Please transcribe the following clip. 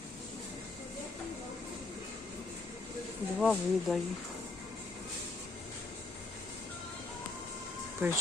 Два вида їх.